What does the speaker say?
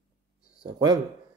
C'est incroyable.